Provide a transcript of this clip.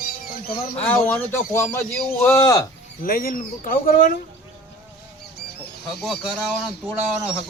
પણ તમારે આ વાનું તો કોમ જ એવું હ. લઈ જઈને કાવું કરવાનું. હગો કરાવવાનો ને તોડાવવાનો હગો.